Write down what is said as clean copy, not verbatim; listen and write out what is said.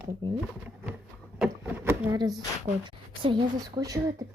Зараз заскочу. Все, я заскочила.